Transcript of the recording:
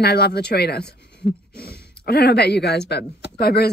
And I love the chewiness. I don't know about you guys, but boba is